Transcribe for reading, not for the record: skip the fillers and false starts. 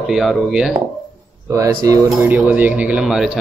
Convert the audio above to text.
तैयार हो गया है। तो ऐसे ही और वीडियो को देखने के लिए हमारे चैनल।